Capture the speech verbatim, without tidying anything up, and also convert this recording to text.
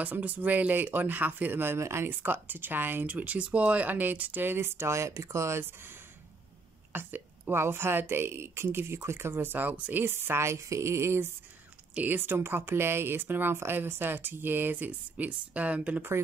I'm just really unhappy at the moment, and it's got to change, which is why I need to do this diet, because I th- well, I've heard that it can give you quicker results. It is safe. It is, it is done properly. It's been around for over thirty years. It's, it's um, been approved.